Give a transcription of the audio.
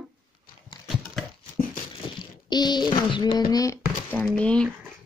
Y nos viene también.